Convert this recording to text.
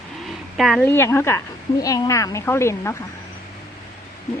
การเลี้ยงเขาก็มีแอ่งน้ำให้เขาเล่นเนาะค่ะ มี